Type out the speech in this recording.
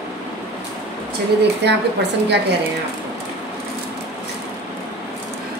चलिए देखते हैं आपके पर्सन क्या कह रहे हैं आपको।